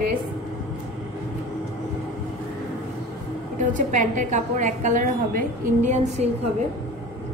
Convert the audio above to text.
Dress. এটা হচ্ছে প্যান্টের কাপড়, এক কালারের হবে, ইন্ডিয়ান সিল্ক হবে।